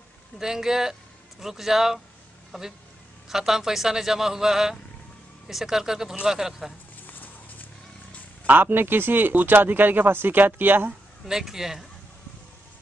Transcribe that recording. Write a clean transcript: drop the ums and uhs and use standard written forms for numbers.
देंगे, रुक जाओ, अभी खाता में पैसा नहीं जमा हुआ है, इसे कर करके भुलवा के रखा है। आपने किसी ऊंचा अधिकारी के पास शिकायत किया है? नहीं किए हैं।